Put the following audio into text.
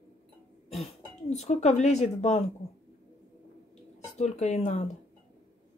Сколько влезет в банку, столько и надо.